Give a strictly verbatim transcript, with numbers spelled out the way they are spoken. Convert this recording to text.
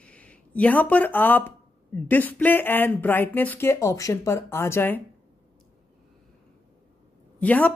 यहाँ पर आप display and brightness के ऑप्शन पर आ जाएं। यहाँ।